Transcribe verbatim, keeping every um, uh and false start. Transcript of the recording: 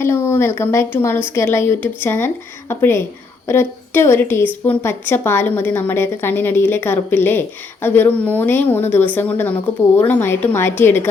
Hello, welcome back to Maloos Kerala YouTube channel. അപ്പോഴേ ഒരൊറ്റ ഒരു ടീസ്പൂൺ പച്ച പാൽ മതി നമ്മുടെയൊക്കെ കണ്ണിനടിയിലെ കറുപ്പില്ലേ, അത് വെറും മൂന്നേ മൂന്ന് ദിവസം കൊണ്ട് നമുക്ക് പൂർണ്ണമായിട്ട് മാറ്റിയെടുക്കാം.